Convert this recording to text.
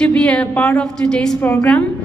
To be a part of today's program.